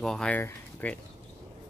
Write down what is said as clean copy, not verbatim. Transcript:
Go higher grit.